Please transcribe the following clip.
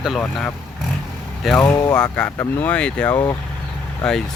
ตลอดนะครับ แถวอากาศอำนวยแถว ไอ้